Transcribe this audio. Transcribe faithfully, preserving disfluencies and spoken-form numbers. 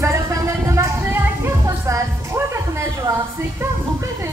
Va leur permettre de marcher à quatre pattes ou à quatre nageoires, c'est comme vous préférez.